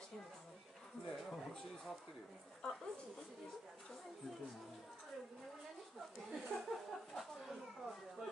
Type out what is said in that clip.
してんのかな。ねえ、なんかお尻触ってるよね。あ、うんち出てる。出てる。